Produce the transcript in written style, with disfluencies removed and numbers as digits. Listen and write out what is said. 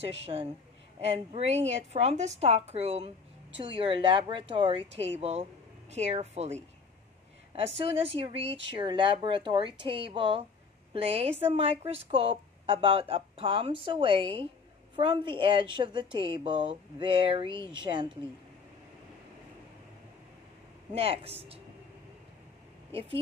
Position and bring it from the stockroom to your laboratory table carefully. As soon as you reach your laboratory table, place the microscope about a palm's away from the edge of the table very gently. Next, if